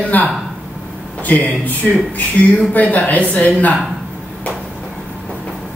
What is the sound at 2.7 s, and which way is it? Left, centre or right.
A woman's voice, left.